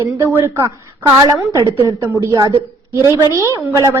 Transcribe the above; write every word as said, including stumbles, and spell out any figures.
எந்த ஒரு காலமும் தடுத்து நிறுத்த முடியாது. இறைவனே உங்களை.